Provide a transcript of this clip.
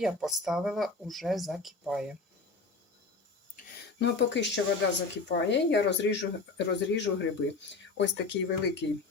Я поставила, уже закипає. Ну, а поки що вода закипає, я розріжу гриби. Ось такий великий.